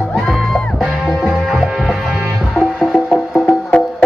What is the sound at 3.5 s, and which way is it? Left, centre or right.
Music, left.